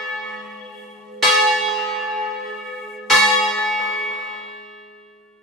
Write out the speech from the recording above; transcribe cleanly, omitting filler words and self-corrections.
(no speech)